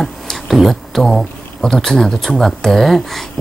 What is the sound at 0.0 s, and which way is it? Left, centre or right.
Speech, centre.